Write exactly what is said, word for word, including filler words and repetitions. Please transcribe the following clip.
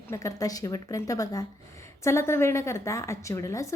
न करता शेवटपर्यंत बघा. चला तर वेळ न करता आजच्या व्हिडिओला.